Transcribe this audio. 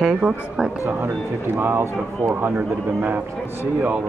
Cave looks like. It's 150 miles of 400 that have been mapped. You see all